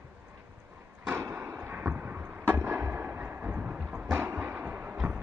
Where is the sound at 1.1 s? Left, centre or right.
Right.